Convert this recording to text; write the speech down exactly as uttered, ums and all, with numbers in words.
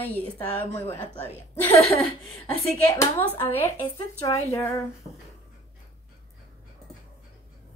Y está muy buena todavía. Así que vamos a ver este tráiler.